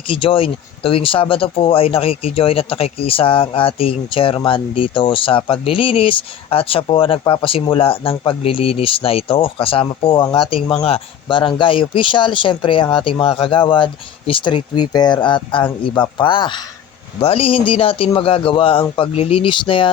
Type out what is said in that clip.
Nakikijoin. Tuwing Sabado po ay nakikijoin at nakikiisa ang ating chairman dito sa paglilinis at siya po ang nagpapasimula ng paglilinis na ito. Kasama po ang ating mga barangay official, syempre ang ating mga kagawad, street sweeper at ang iba pa. Bali, hindi natin magagawa ang paglilinis na yan.